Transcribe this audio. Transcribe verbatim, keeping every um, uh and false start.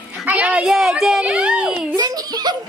Oh, yeah, Denny! Denny.